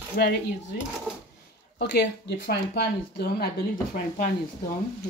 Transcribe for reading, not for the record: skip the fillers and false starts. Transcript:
Very easy. Okay, the frying pan is done. I believe the frying pan is done.